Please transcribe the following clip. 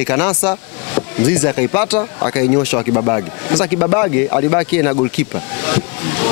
Ikanasa, Mzize akaipata, akainyosha wa Kibabage. Sasa Kibabage alibaki na goalkeeper.